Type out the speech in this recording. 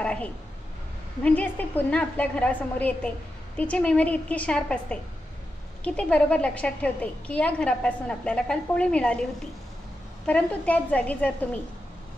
आहे. म्हणजेच ती पुन्हा आपल्या घरासमोर येते. तिची मेमरी इतकी शार्प असते की ते बरोबर लक्षात ठेवते की या घरापासून आपल्याला काल पोळी मिळाली होती. परंतु त्याच जागी जर तुम्ही